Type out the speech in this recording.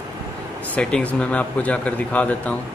Settings में मैं आपको जाकर दिखा देता हूँ।